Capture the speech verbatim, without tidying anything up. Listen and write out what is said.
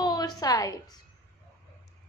Four sides.